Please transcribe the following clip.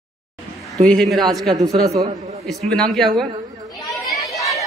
तो ये है मेरा आज का दूसरा शो। स्कूल का नाम क्या हुआ?